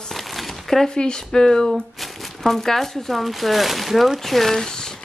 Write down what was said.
Creffy spul, hamkaascroissanten, broodjes.